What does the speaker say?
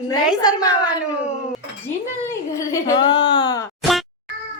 નહીં શરમાવાનું. જીનલની ઘરે. હા.